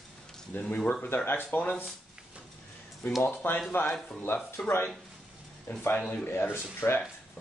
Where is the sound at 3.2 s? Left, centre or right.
Left.